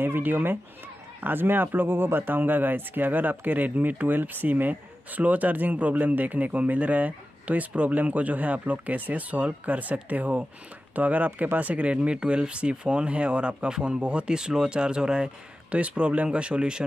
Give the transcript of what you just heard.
Video में। आज मैं आप लोगों को बताऊंगा गाइस कि अगर आपके Redmi 12C में slow charging problem देखने को मिल रहा है तो इस प्रॉब्लम को जो है आप लोग कैसे सॉल्व कर सकते हो। तो अगर आपके पास एक Redmi 12C phone है और आपका फ़ोन बहुत ही स्लो चार्ज हो रहा है तो इस प्रॉब्लम का सॉल्यूशन।